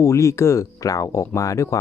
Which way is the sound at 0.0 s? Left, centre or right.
Left.